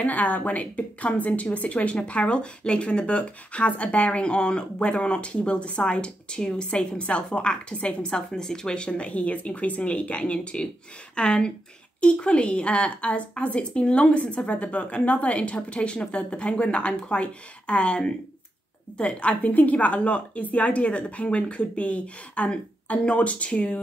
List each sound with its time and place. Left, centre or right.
0.0 s a woman's voice: left
8.3 s a woman's voice: centre